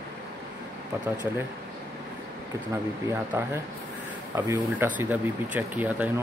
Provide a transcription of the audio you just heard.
पता चले कितना बीपी आता है। अभी उल्टा सीधा बीपी चेक किया था इन्होंने।